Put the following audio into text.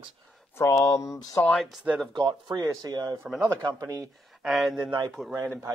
From sites that have got free SEO from another company, and then they put random